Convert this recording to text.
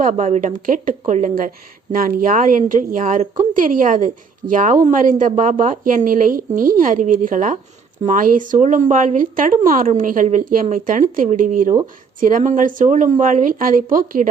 பாபாவிடம் கேட்டுக்கொள்ளுங்கள். நான் யார் என்று யாருக்கும் தெரியாது. யாவும் அறிந்த பாபா என் நிலை நீ அறிவீர்களா? மாயை சூழும் வாழ்வில் தடுமாறும் நிகழ்வில் எம்மை தனித்து விடுவீரோ? சிரமங்கள் சூழும் வாழ்வில் அதை போக்கிட.